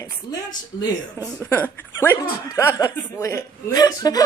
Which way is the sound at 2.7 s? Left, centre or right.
Left.